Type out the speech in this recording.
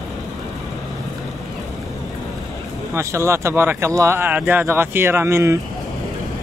ما شاء الله تبارك الله، أعداد غفيرة من.